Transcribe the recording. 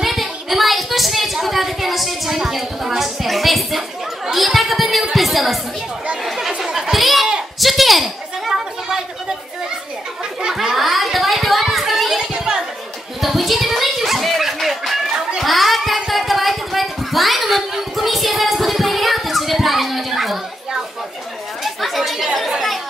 Ви маєте, хто швидше, котра дитина швидше вип'є отут ваше пиво. Висце. І так, аби не впісялося. Три, чотири. Так, давайте оплесками. Ну, то бо діти великі вже. Так, давайте, давайте. Файно, комісія зараз буде перевіряти, чи ви правильно одягнули.